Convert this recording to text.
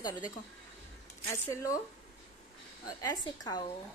करो, देखो ऐसे लो और ऐसे खाओ।